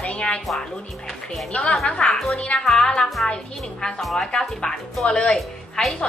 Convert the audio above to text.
ได้ง่ายกว่ารุ่น Impact Clear นี่สำหรับทั้ง 3 ตัวนี้นะคะ ราคาอยู่ที่ 1,290 บาททุกตัวเลย ใครที่สน